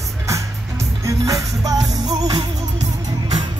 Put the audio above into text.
It makes your body move.